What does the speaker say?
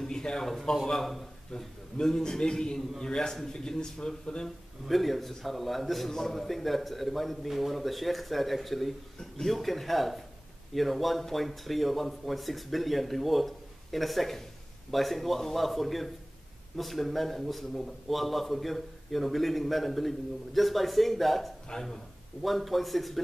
We have, Allahu, millions maybe, and you're asking forgiveness for them? Billions, subhanAllah. And this is one of the things that reminded me, one of the sheikhs said actually, you can have, 1.3 or 1.6 billion reward in a second by saying, oh Allah, forgive Muslim men and Muslim women. Oh Allah, forgive, believing men and believing women. Just by saying that, 1.6 billion.